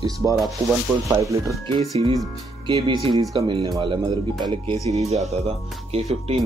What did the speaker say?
इस बार आपको 1.5 litre K series, KB series का मिलने वाला है। मतलब कि पहले के सीरीज आता था, K15।